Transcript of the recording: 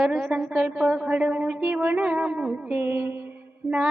करू संकल्प घडवू जीवन अमुचे.